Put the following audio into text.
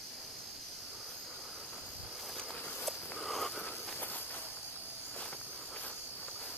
(no speech)